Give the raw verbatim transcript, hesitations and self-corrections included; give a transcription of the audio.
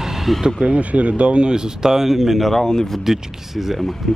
И тук имаше редовно изоставени минерални водички си вземахме.